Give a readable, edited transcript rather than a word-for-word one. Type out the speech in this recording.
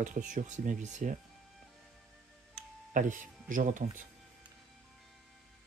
Être sûr, c'est bien vissé. Allez, je retente.